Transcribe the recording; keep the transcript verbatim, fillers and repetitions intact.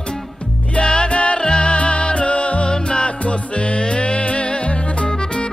Y agarraron a José.